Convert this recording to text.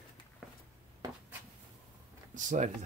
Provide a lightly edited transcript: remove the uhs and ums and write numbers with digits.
Side of the